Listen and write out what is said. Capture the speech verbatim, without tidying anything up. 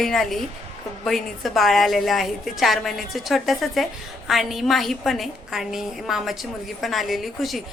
बहीण आली, बहिणीचं बाळ आलेलं आहे, ते चार महिन्याचं छोटंसंच आहे. आणि माही पण आहे आणि मामाची मुलगी पण आलेली खुशी.